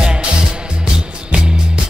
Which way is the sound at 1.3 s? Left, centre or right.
Centre.